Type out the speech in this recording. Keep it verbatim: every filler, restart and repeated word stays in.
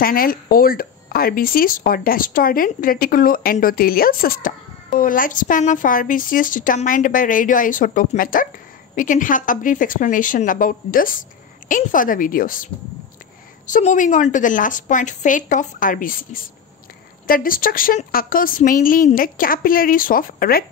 Senile old R B Cs are destroyed in reticuloendothelial system. So lifespan of R B C is determined by radioisotope method. We can have a brief explanation about this in further videos. So moving on to the last point, fate of R B Cs. The destruction occurs mainly in the capillaries of red